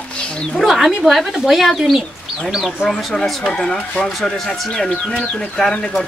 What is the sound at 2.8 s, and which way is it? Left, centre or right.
Speech, centre.